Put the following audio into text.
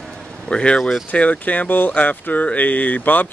We're here with Taylor Campbell after a.